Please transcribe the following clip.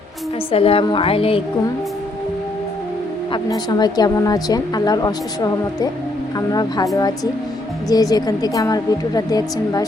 আসসালামু আলাইকুম। আপনারা সবাই কেমন আছেন? আল্লাহর অশেষ রহমতে আমরা ভালো আছি। যে যেখান থেকে আমার ভিডিওটা দেখছেন বা